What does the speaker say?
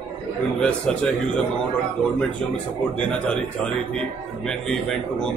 To invest such a huge amount और government जो हमें सपोर्ट देना चाह रही थी, when we went to.